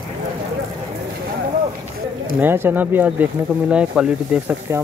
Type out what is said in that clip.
नया चना भी आज देखने को मिला है, क्वालिटी देख सकते हैं आप।